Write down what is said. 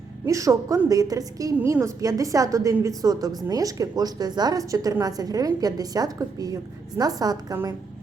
Мішок кондитерський, мінус 51% знижки, коштує зараз 14 гривень 50 копійок з насадками.